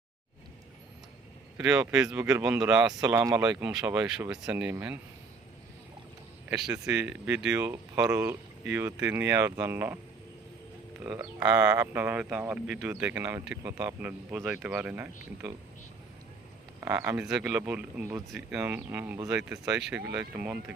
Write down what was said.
প্রিয় ফেসবুকের বন্ধুরা, আসসালামু আলাইকুম, সবাই শুভেচ্ছা নেবেন। এসেছি ভিডিও ফর ইউতে নেওয়ার জন্য। তো আপনারা হয়তো আমার ভিডিও দেখেন, আমি ঠিকমতো আপনার বোঝাইতে পারি না, কিন্তু আমি যেগুলো বুঝাইতে চাই সেগুলো একটু মন থেকে।